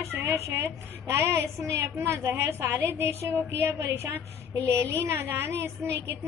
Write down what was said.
शहर शहर लाया इसने अपना जहर, सारे देश को किया परेशान। ले ली ना जाने इसने कितनी।